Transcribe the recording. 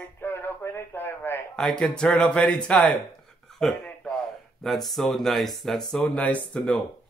Turn up anytime, mate. I can turn up anytime. Anytime. That's so nice. That's so nice to know.